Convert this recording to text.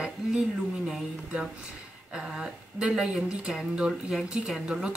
L'Illuminade della Yankee Candle. Lo